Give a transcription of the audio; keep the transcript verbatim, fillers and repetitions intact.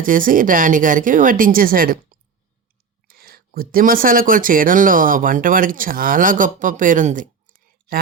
చేసి రాణిగారికి వడ్డించేశాడు. గుత్తి మసాలా కూర చేయడంలో ఆ వంటవాడికి చాలా గొప్ప పేరుంది.